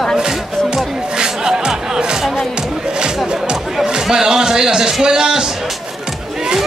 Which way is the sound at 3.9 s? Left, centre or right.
Centre.